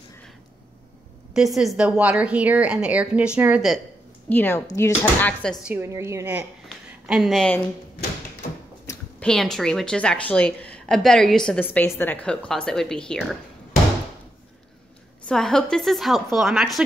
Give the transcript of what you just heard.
This is the water heater and the air conditioner that, you know, you just have access to in your unit. And then pantry, which is actually a better use of the space than a coat closet would be here. So I hope this is helpful. I'm actually